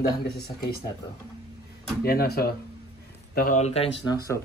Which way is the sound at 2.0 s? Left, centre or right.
Left.